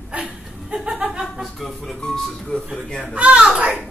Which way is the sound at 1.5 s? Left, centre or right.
Centre.